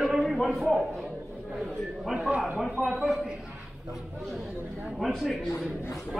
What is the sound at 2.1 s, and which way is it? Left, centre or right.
Speech, centre.